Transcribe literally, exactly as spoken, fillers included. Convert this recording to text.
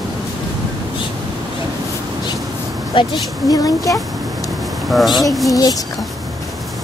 Бачиш, біленьке? Ага. Як яєчко.